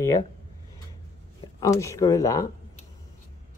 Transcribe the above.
Here. Unscrew that.